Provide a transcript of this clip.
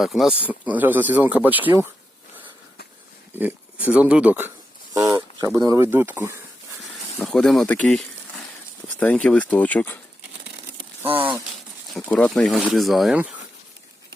Так, у нас почався сезон кабачків і сезон дудок. Зараз будемо робити дудку. Знаходимо такий товстенький листочок. Акуратно його зрізаємо.